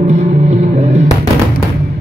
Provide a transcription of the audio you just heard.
(no speech)